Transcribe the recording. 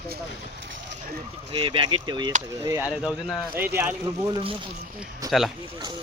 हे बॅगेत ठेवू हे सगळं. अरे जाऊ दे ना. चला.